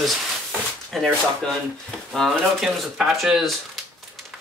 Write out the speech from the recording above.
Is an airsoft gun. I know it comes with patches.